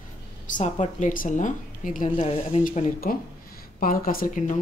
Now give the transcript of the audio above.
சாப்பாடு பிளேட்ஸ் எல்லாம் இதில் வந்து அரேஞ்ச் பண்ணியிருக்கோம். பால் காசுற கிண்ணம்.